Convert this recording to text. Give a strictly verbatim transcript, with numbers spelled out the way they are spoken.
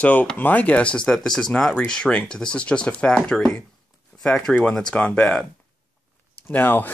So my guess is that this is not reshrinked. This is just a factory, factory one that's gone bad. Now,